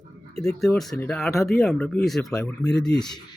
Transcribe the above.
দেখতে পাচ্ছেন, এটা আঠা দিয়ে আমরা পিভিসি প্লাইউড মেরে দিয়েছি।